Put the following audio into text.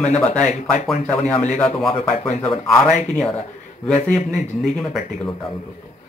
मैंने बताया कि 5.7 यहाँ मिलेगा तो वहाँ पे 5.7 आ रहा है कि नहीं आ रहा, वैसे ही अपनी जिंदगी में प्रैक्टिकल होता है दोस्तों।